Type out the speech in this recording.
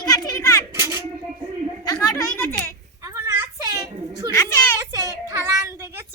কাট, কাট। এখন হয়ে গেছে। এখন আছে, ছুরি নিয়ে গেছে, থালা আনতে গেছে।